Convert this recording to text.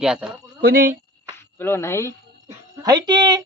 છે. કોની? પેલો નહીં. હૈટી.